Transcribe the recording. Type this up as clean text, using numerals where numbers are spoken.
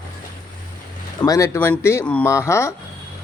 మైనటువంటి మహా.